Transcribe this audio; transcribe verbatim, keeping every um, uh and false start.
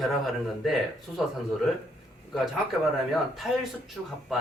결합하는 건데 수소와 산소를, 그러니까 정확하게 말하면 탈수축 합반.